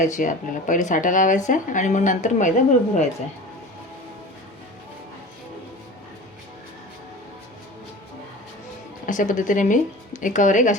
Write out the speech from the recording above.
आपल्याला पहिले साठा लावायचा आहे आणि मग नंतर मैदा भरभरायचा आहे. अशा पद्धतीने मी एकावर एक.